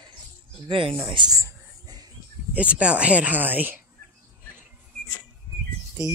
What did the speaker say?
Very nice. It's about head high. The